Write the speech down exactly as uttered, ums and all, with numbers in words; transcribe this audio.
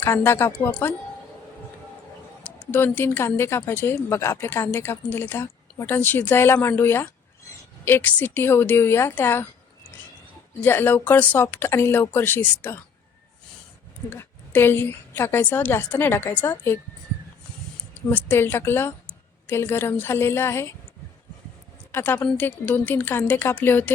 कांदा कापू आपण. दोन तीन कांदे कापायचे. बघा, आपले कांदे कापून झाले. तर मटण शिजायला मांडूया. एक सिटी होऊ देऊया. त्या ज्या लवकर सॉफ्ट आणि लवकर शिजतं. तेल टाकायचं, जास्त नाही टाकायचं. एक मस्त तेल टाकलं. तेल गरम झालेलं आहे. आता आपण ते दोन तीन कांदे कापले होते.